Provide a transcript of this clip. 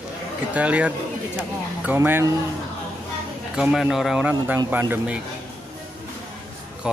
Kita lihat komen orang-orang tentang pandemi.